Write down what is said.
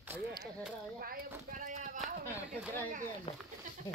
Ahí está cerrado ya. Vaya a buscar allá abajo. Pues gracias, dígame.